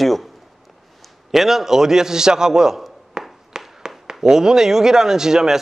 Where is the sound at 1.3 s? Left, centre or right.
Centre.